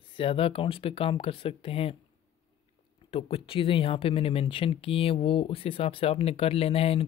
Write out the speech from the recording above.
ज़्यादा अकाउंट्स पे काम कर सकते हैं। तो कुछ चीज़ें यहाँ पे मैंने मेंशन की हैं, वो उस हिसाब से आपने कर लेना है।